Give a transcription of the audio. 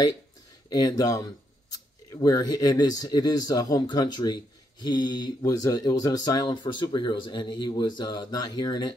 And it is a home country. It was an asylum for superheroes, and he was not hearing it.